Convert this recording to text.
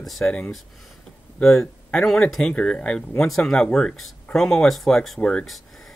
The settings. But I don't want to tinker. I want something that works. ChromeOS Flex works.